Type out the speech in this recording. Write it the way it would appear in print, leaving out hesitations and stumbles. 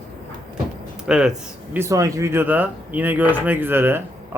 Evet, bir sonraki videoda yine görüşmek üzere.